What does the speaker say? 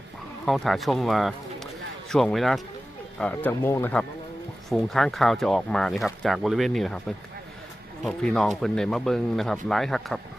เฮาถาชมว่า ช่วงเวลา จากโมงนะครับ ฝูงค้างคาวจะออกมานี่ครับ จากบริเวณนี้นะครับ พวกพี่น้องเพิ่นได้มาเบิ่งนะครับหลายคักครับ